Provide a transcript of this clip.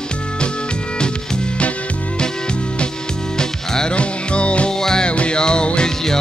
I don't know why we always yell.